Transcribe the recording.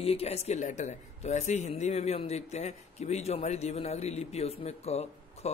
ये क्या है, इसके लेटर है। तो ऐसे ही हिंदी में भी हम देखते हैं कि भाई जो हमारी देवनागरी लिपि है उसमें क, ख।